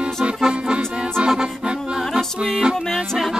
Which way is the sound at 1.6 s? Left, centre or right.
Right.